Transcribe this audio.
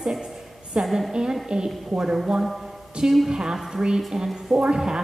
6, 7, and 8, quarter 1, 2, half, 3, and 4, half.